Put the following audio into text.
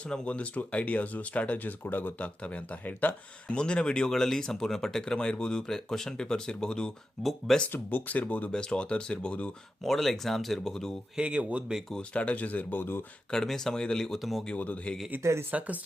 ನಮಗೊಂದಿಷ್ಟು ideas, strategies ಕೂಡ ಗೊತ್ತಾಗ್ತವೆ ಅಂತ ಹೇಳ್ತಾ, ಮುಂದಿನ ವಿಡಿಯೋಗಳಲ್ಲಿ ಸಂಪೂರ್ಣ ಪಠ್ಯಕ್ರಮ ಇರ್ಬೋದು, ಕ್ವಶನ್ ಪೇಪರ್ಸ್ ಇರಬಹುದು, ಬೆಸ್ಟ್ ಬುಕ್ಸ್ ಇರಬಹುದು, ಬೆಸ್ಟ್ ಆಥರ್ಸ್ ಇರಬಹುದು, ಮಾಡೆಲ್ ಎಕ್ಸಾಮ್ಸ್ ಇರಬಹುದು, ಹೇಗೆ ಓದಬೇಕು, ಸ್ಟ್ರಾಟಜೀಸ್ ಇರಬಹುದು, ಕಡಿಮೆ ಸಮಯದಲ್ಲಿ ಉತ್ತಮವಾಗಿ ಓದೋದು ಹೇಗೆ ಇತ್ಯಾದಿ ಸಾಕಷ್ಟು.